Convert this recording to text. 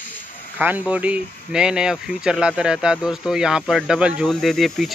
Khan body नए नए future लाता रहता है दोस्तों। यहाँ पर डबल झूल दे दिए पीछे।